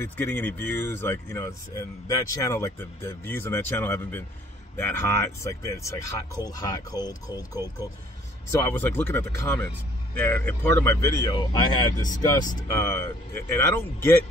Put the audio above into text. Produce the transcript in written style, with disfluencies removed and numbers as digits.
It's getting any views, like, you know, and that channel, like the views on that channel haven't been that hot. It's like hot, cold, hot, cold, cold, cold, cold. So I was like looking at the comments, and in part of my video, I had discussed, and I don't get